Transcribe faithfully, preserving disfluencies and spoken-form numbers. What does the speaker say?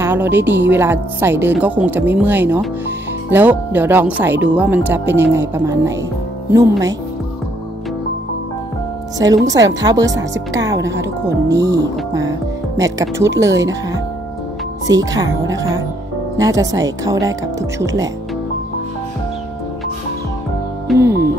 เราได้ดีเวลาใส่เดินก็คงจะไม่เมื่อยเนาะ แล้วเดี๋ยวลองใส่ดูว่ามันจะเป็นยังไงประมาณไหนนุ่มไหม ใส่ลุงใส่รองเท้าเบอร์สามสิบเก้านะคะทุกคนนี่ออกมาแมทกับชุดเลยนะคะ สีขาวนะคะ น่าจะใส่เข้าได้กับทุกชุดแหละ อืม